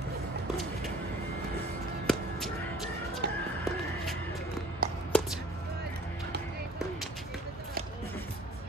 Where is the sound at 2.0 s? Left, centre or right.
Centre.